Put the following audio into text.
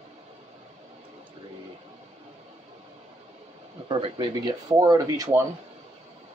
3. Perfect. Maybe get 4 out of each one.